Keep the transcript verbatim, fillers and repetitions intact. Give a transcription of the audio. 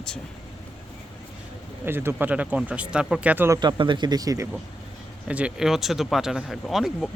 এই যে দোপাট্টাটা কন্ট্রাস্ট। তারপর ক্যাটালগটা আপনাদেরকে দেখিয়ে দেবো। এই যে এ হচ্ছে দোপাট্টাটা থাকবে অনেক।